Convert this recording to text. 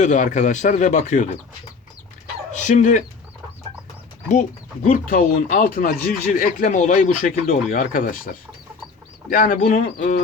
Arkadaşlar ve bakıyordu. Şimdi bu gurk tavuğun altına civciv ekleme olayı bu şekilde oluyor arkadaşlar. Yani bunu